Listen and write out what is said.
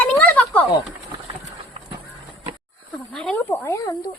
നിങ്ങൾ പൊക്കോ. അവന്മാരങ്ങ് പോയാ എന്തോ.